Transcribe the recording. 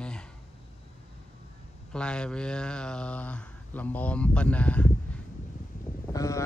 ផ្លែវាល្មមប៉ុណ្ណា។